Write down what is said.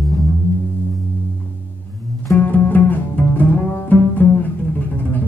(no speech)